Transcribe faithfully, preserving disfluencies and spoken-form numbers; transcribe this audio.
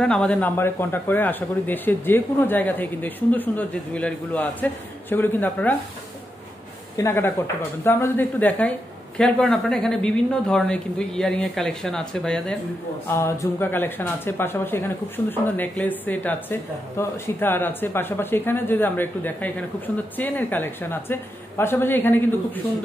আমাদের নাম্বারে কন্ট্যাক্ট করে আশা করি দেশের যে কোনো জায়গা থেকে কিন্তু এই সুন্দর সুন্দর যে জুয়েলারিগুলো আছে সেগুলো কিন্তু আপনারা কেনাকাটা করতে পারবেন। তো আমরা যদি একটু দেখাই, খেয়াল করেন আপনারা এখানে বিভিন্ন ধরনের কিন্তু ইয়ারিং এর কালেকশন আছে ভাইয়াদের, ঝুমকা কালেকশন আছে, পাশাপাশি এখানে খুব সুন্দর সুন্দর নেকলেস সেট আছে, তো সীতাহার আছে। পাশাপাশি এখানে যদি আমরা একটু দেখাই, এখানে খুব সুন্দর চেনের কালেকশন আছে, পাশাপাশি এখানে কিন্তু খুব সুন্দর।